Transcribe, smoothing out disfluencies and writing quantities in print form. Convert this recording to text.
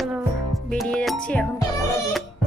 বেরিয়ে যাচ্ছি এখন কটা বাজে?